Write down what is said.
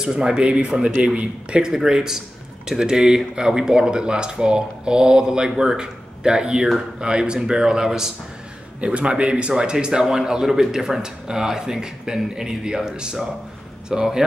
This was my baby from the day we picked the grapes to the day we bottled it last fall. All the legwork that year, it was in barrel. It was my baby, so I taste that one a little bit different, I think, than any of the others. So yeah.